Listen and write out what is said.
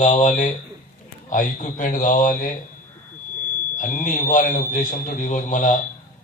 కావాలి, ఆ ఎక్విప్మెంట్ కావాలి, అన్నీ ఇవ్వాలనే ఉద్దేశంతో ఈరోజు మన.